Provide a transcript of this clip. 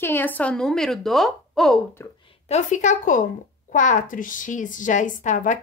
Quem é só número do outro. Então, fica como? 4x já estava